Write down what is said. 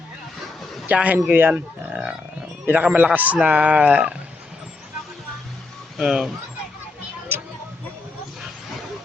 Tiyahin ko yan. Pinakamalakas na.